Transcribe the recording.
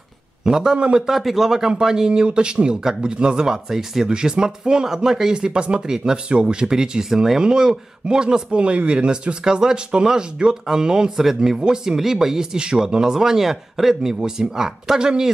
На данном этапе глава компании не уточнил, как будет называться их следующий смартфон, однако если посмотреть на все вышеперечисленное мною, можно с полной уверенностью сказать, что нас ждет анонс Redmi 8, либо есть еще одно название Redmi 8A. Также мне